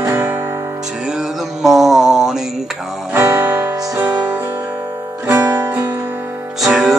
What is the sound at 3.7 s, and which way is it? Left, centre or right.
Music, right.